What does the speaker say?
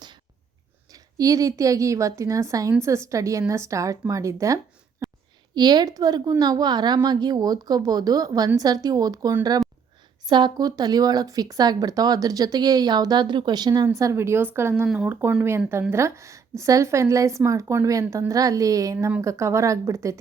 ಈ ರೀತಿಯಾಗಿ ಇವತ್ತಿನ ಸೈನ್ಸ್ ಸ್ಟಡಿಯನ್ನು ಸ್ಟಾರ್ಟ್ ಮಾಡಿದ್ದೆ. ಏಯ್ತ್ವರೆಗೂ ನಾವು ಆರಾಮಾಗಿ ಓದ್ಕೋಬೋದು. ಒಂದು ಸರ್ತಿ ಓದ್ಕೊಂಡ್ರೆ ಸಾಕು, ತಲೆ ಒಳಗೆ ಫಿಕ್ಸ್ ಆಗಿಬಿಡ್ತಾವೆ. ಅದ್ರ ಜೊತೆಗೆ ಯಾವುದಾದ್ರೂ ಕ್ವೆಶನ್ ಆನ್ಸರ್ ವಿಡಿಯೋಸ್ಗಳನ್ನು ನೋಡ್ಕೊಂಡ್ವಿ ಅಂತಂದ್ರೆ, ಸೆಲ್ಫ್ ಎನಲೈಸ್ ಮಾಡ್ಕೊಂಡ್ವಿ ಅಂತಂದ್ರೆ ಅಲ್ಲಿ ನಮ್ಗೆ ಕವರ್ ಆಗಿಬಿಡ್ತೈತಿ.